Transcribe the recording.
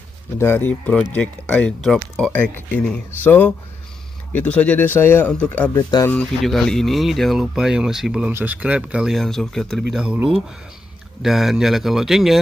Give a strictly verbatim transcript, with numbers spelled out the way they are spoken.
dari project airdrop O X ini. So itu saja dari saya untuk updatean video kali ini. Jangan lupa yang masih belum subscribe, kalian subscribe terlebih dahulu dan nyalakan loncengnya.